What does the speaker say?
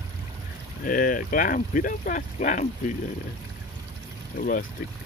Klambi ta plastik klambi. Plastik.